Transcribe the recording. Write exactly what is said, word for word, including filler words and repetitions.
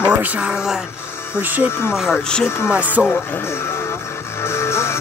Marisha Harlat, for shaping my heart, shaping my soul, and.